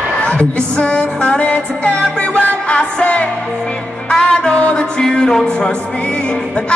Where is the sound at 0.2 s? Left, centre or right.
Left.